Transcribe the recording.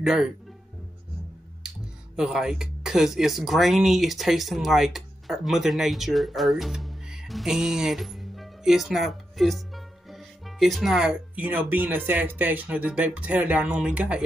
Dirt. Like, cause it's grainy, it's tasting like Mother Nature, Earth, and it's not, you know, being a satisfaction of this baked potato that I normally got.